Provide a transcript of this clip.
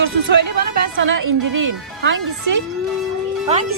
Söyle bana, ben sana indireyim. Hangisi? Hangisi?